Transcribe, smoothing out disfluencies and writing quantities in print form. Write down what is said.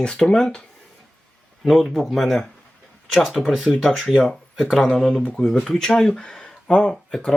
Інструмент. Ноутбук в мене часто працює так, що я екран на ноутбуку виключаю, а екран.